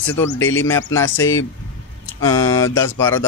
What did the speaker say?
वैसे तो डेली मैं अपना ऐसे ही 10-12।